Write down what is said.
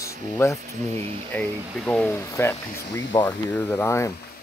Left me a big old fat piece of rebar here that I am